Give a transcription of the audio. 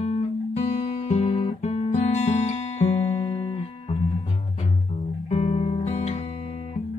(no speech)